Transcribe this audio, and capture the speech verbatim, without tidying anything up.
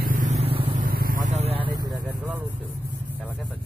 Maca W A-ne juragan kula lucu. Keleke.